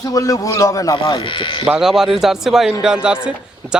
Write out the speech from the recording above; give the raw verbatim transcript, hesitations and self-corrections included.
বললে ভুল হবে না ভাই। বাঘাবাড়ির জার্সি বা ইন্ডিয়ান জার্সি।